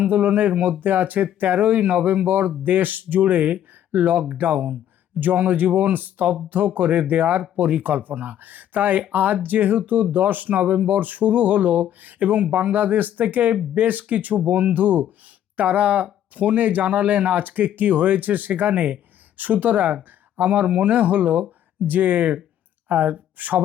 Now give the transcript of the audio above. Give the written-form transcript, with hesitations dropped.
আন্দোলনের মধ্যে আছে 13ই নভেম্বর দেশ জুড়ে লকডাউন, জনজীবন স্তব্ধ করে দেওয়ার পরিকল্পনা। তাই আজ যেহেতু 10 নভেম্বর শুরু হলো এবং বাংলাদেশ থেকে বেশ কিছু বন্ধু তারা ফোনে জানালেন আজকে কি হয়েছে সেখানে, সুতরাং আমার মনে হলো যে সবাই।